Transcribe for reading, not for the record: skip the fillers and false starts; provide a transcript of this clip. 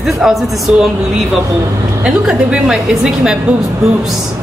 This outfit is so unbelievable. And look at the way it's making my boobs boobs.